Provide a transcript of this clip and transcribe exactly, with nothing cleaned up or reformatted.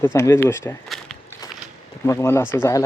तर चांगलीच गोष्ट आहे. तर मग मला असं जायला.